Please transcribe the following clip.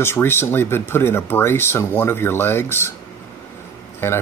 Just recently been put in a brace in one of your legs, and I